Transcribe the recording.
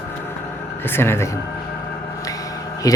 দেখছেন, দেখেন।